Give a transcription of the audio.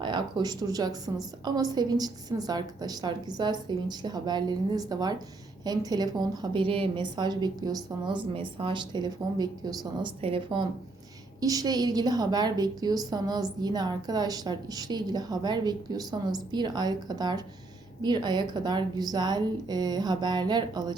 Bayağı koşturacaksınız ama sevinçlisiniz arkadaşlar. Güzel sevinçli haberleriniz de var. Hem telefon haberi, mesaj bekliyorsanız mesaj, telefon bekliyorsanız telefon. İşle ilgili haber bekliyorsanız yine arkadaşlar işle ilgili haber bekliyorsanız bir aya kadar güzel haberler alacaksınız.